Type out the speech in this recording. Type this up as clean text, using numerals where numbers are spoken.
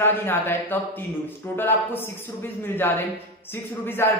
दिन आता है तब 3 रुपीज। टोटल आपको 6 रुपीज मिल जाते हैं। 6 rupees are.